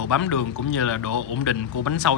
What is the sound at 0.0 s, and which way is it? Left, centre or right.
Speech, left.